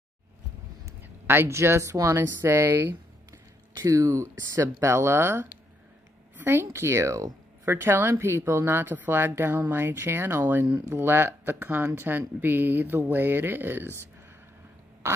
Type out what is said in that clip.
I just want to say to Sibella, thank you for telling people not to flag down my channel and let the content be the way it is.